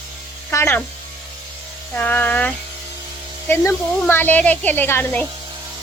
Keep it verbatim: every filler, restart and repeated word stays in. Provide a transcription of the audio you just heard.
കാണാം. ആ, എന്നും പൂവും മാലയുടെയൊക്കെ അല്ലേ കാണുന്നേ.